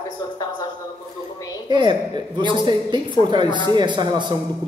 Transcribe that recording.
Pessoa que está nos ajudando com os documentos. Vocês têm que fortalecer essa relação do